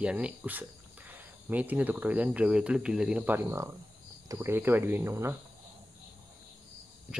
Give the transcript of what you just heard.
කියන්නේ උස. මේ තියෙන එතකොට ඔය දැන් ද්‍රවය තුළ ගිලිලා තියෙන පරිමාව. එතකොට ඒක වැඩි වෙන්න ඕන.